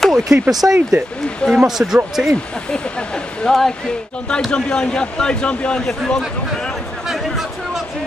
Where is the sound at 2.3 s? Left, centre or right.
Centre.